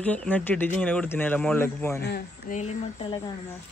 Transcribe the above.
നെട്ടിട്ടിട്ട് ഇങ്ങനെ കൊടുത്തിനല്ലേ മുകളിലേക്ക് പോകാൻ. മുട്ടെല്ലാം കാണുന്ന.